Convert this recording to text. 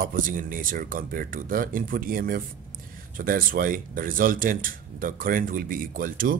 Opposing in nature compared to the input EMF. So that's why the resultant, the current will be equal to